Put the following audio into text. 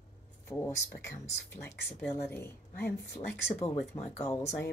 Force becomes flexibility. I am flexible with my goals. I